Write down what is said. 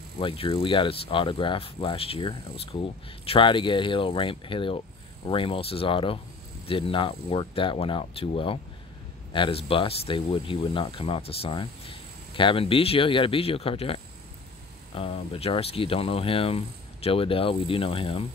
Like Drew, we got his autograph last year. That was cool. Try to get Heliot Ramos' auto. Did not work that one out too well. At his bus, he would not come out to sign. Cavan Biggio, you got a Biggio card, Jack. Bajarski, don't know him. Jo Adell, we do know him.